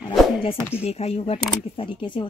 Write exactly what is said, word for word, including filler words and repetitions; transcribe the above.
और आपने जैसा कि देखा योगा ट्रेनिंग किस तरीके से।